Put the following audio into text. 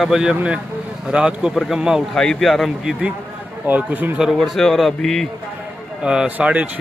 बजे हमने रात को परिक्रमा उठाई थी, आरंभ की थी और कुसुम सरोवर से, और अभी 6:30।